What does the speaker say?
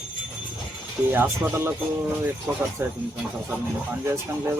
ఈ హాస్పిటళ్ళకు ఎక్కువ ఖర్చు అవుతుంది ఫ్రెండ్స్. అసలు నేను పని చేసుకుని లేదు.